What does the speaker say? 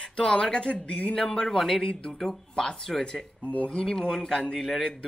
তো আমার কাছে দিদি নাম্বার ওয়ানের এই দুটো পাস রয়েছে, মোহিনী মোহন কাঞ্জিলালের।